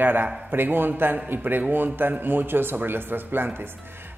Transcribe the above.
Preguntan y preguntan mucho sobre los trasplantes.